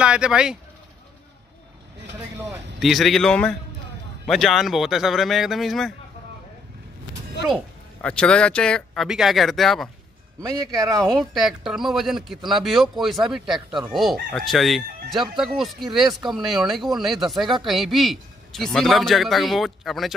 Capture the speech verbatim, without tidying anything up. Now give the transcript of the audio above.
आए थे भाई तीसरे किलो में। तीसरे किलो में। मैं जान बहुत है सफर में एकदम इसमें। अच्छा तो चाचा अभी क्या कहते हैं आप? मैं ये कह रहा हूँ ट्रैक्टर में वजन कितना भी हो, कोई सा भी ट्रैक्टर हो, अच्छा जी, जब तक वो उसकी रेस कम नहीं होने की वो नहीं धसेगा कहीं भी। किसी मतलब जब तक वो अपने।